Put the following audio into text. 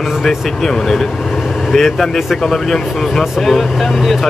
Destekliyor mu devlet? Devletten destek alabiliyor musunuz? Nasıl bu? Devletten diye.